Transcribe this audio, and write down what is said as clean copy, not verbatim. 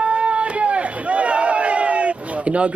Inaugurated.